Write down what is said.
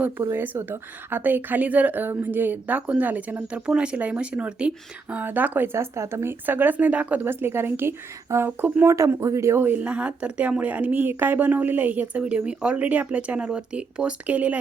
भरपूर वेळेस होतं. आता हे खाली जर म्हणजे दाखवून झाल्याच्या नंतर पुन्हा शिलाई मशीनवरती दाखवायचं असतं. आता मी सगळंच नाही दाखवत बसले, कारण की खूप मोठा व्हिडिओ होईल ना हा, तर त्यामुळे. आणि मी हे काय बनवलेलं आहे ह्याचा व्हिडिओ मी ऑलरेडी आपल्या चॅनलवरती पोस्ट केलेला आहे.